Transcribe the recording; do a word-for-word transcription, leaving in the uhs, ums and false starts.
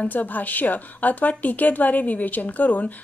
भाष्य अथवा टीकेद्वारे विवेचन करून.